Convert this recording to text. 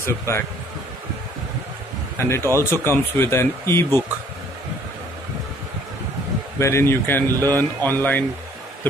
Zip bag. And it also comes with an e-book wherein you can learn online the